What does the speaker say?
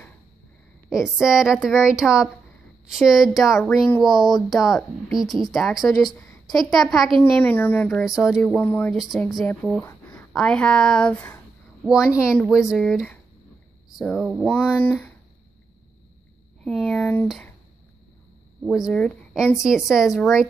It said at the very top, ch.ringwall.btstack. So just take that package name and remember it. So I'll do one more, just an example. I have one hand wizard. So one hand wizard. And see, it says right